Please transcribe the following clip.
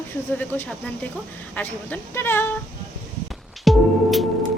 সুস্থ থেকো, সাবধান থেকো। আজকের মতন টাটা।